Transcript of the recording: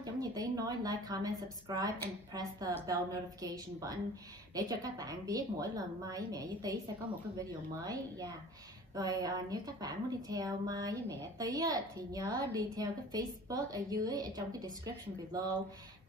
Giống như Tí nói, like, comment, subscribe and press the bell notification button để cho các bạn biết mỗi lần Mai với mẹ với Tí sẽ có một cái video mới. Yeah. Rồi nếu các bạn muốn đi theo Mai với mẹ Tí á, thì nhớ đi theo cái Facebook ở dưới, ở trong cái description below.